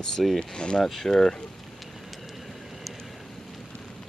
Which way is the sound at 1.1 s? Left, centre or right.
Centre.